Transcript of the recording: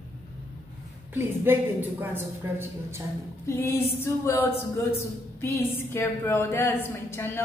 Please beg them to go and subscribe to your channel. Please do well to go to Peace Gabriel. That's my channel.